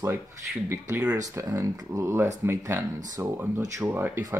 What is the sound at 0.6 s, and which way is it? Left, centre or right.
Speech, right.